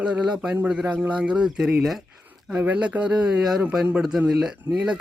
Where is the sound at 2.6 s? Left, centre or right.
Centre.